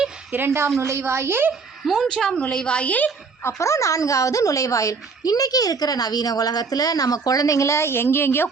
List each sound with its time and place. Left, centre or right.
0.3 s a woman's voice: right
1.8 s a woman's voice: centre
2.5 s a woman's voice: centre
3.4 s a woman's voice: left